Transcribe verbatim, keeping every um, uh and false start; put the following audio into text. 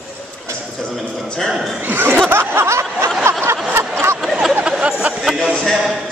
I said, because I'm in a fucking tournament. They know what's happening.